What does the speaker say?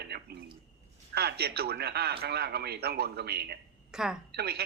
เนี่ย570เนี่ย5ข้างล่างก็มีข้างบนก็มีเนี่ย ค่ะ ถ้ามีแค่